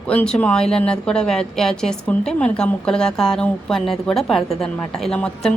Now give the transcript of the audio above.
కొంచెం ఆయిల్ అన్నది కూడా యాడ్ చేసుకుంటే మనకు ఆ ముక్కలుగా కారం ఉప్పు అనేది కూడా పడుతుంది అనమాట. ఇలా మొత్తం.